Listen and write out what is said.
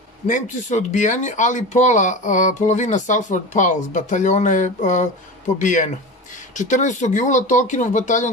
Nemci su odbijeni, ali polovina Salford Pals bataljona je pobijeno. 14. jula Tolkienov bataljon.